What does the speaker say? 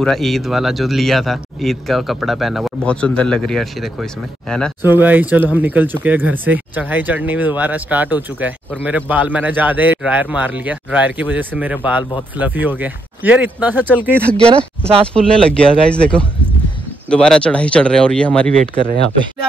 पूरा ईद वाला जो लिया था, ईद का कपड़ा पहना हुआ, बहुत सुंदर लग रही है अर्शी देखो इसमें, है ना। सो गाइस चलो हम निकल चुके हैं घर से। चढ़ाई चढ़नी भी दोबारा स्टार्ट हो चुका है और मेरे बाल मैंने ज्यादा ड्रायर मार लिया, ड्रायर की वजह से मेरे बाल बहुत फ्लफी हो गए। यार इतना सा चल के ही थक गया ना, सांस फूलने लग गया। गाइस देखो दोबारा चढ़ाई चढ़ रहे हैं और ये हमारी वेट कर रहे हैं यहाँ पे।